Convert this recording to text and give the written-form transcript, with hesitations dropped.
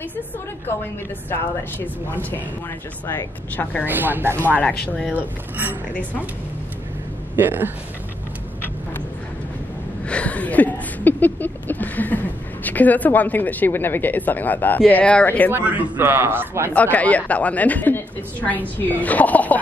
This is sort of going with the style that she's wanting. I want to just like chuck her in one that might actually look like this one. Yeah. Yeah. Because that's the one thing that she would never get is something like that. Yeah, I reckon. Okay, yeah, that one then. And its train's huge.